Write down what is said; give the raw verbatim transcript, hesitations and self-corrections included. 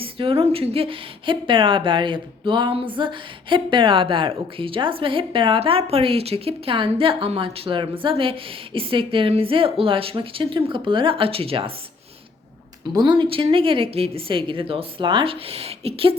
istiyorum. Çünkü hep beraber yapıp duamızı hep beraber okuyacağız ve hep beraber parayı çekip kendi amaçlarımıza ve isteklerimize ulaşmak için tüm kapıları açacağız. Bunun için ne gerekliydi sevgili dostlar? İki